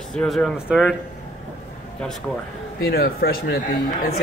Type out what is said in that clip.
0-0 in the third. Got to score. Being a freshman at the NCAA.